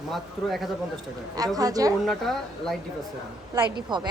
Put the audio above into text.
মাত্র 1050 টাকা। এটাও কিন্তু ওড়নাটা লাইট ডিপ আছে, লাইট ডিপ হবে।